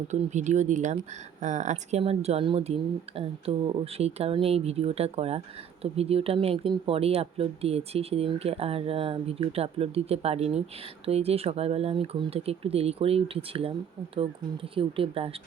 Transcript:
নতুন ভিডিও দিলাম। আজকে আমার জন্মদিন, তো সেই কারণে এই ভিডিওটা করা। তো ভিডিওটা আমি একদিন পরেই আপলোড দিয়েছি, সেদিনকে আর ভিডিওটা আপলোড দিতে পারিনি। তো এই যে সকালবেলা আমি ঘুম থেকে একটু দেরি করেই উঠেছিলাম, তো ঘুম থেকে উঠে ব্রাশ।